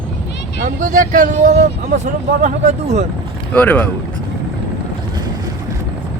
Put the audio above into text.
আমাকে দেখেন ও আমার ছোট বড় হবে দুহন। ওরে বাবু।